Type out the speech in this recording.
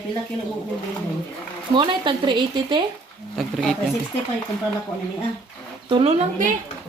Pila kilo mo ni Mo na tag 380 te. Tag 380. 65 kumpara ko ni ah. Tulo lang te.